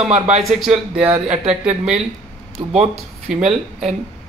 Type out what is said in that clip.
Some are bisexual, they are attracted male to both female and